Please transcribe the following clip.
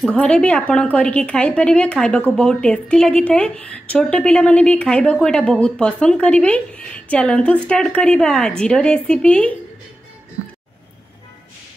ଘରେ ବି ଆପଣ କରିକି ଖାଇପାରିବେ, ଖାଇବାକୁ ବହୁତ ଟେଷ୍ଟି ଲାଗିଥାଏ। ଛୋଟ ପିଲାମାନେ ବି ଖାଇବାକୁ ଏଇଟା ବହୁତ ପସନ୍ଦ କରିବେ। ଚାଲନ୍ତୁ ଷ୍ଟାର୍ଟ କରିବା ଆଜିର ରେସିପି।